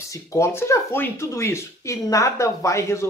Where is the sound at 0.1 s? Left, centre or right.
Left.